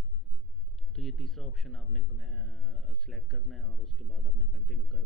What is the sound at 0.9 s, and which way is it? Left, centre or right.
A man's voice, centre.